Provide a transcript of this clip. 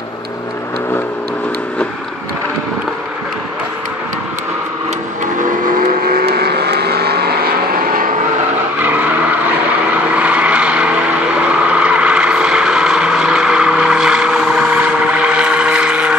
(no speech)